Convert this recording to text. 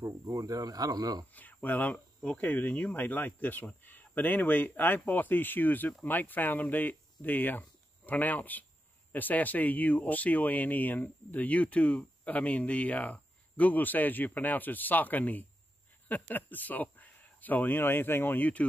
For going down. I don't know. Well, okay, then you might like this one. But anyway, I bought these shoes. Mike found them. They pronounce it's S-A-U-C-O-N-E, and the YouTube, I mean the Google says you pronounce it Saucony. So you know, anything on YouTube.